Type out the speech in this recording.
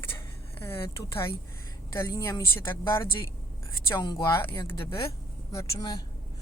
Tutaj ta linia mi się tak bardziej wciągła, jak gdyby. Zobaczymy.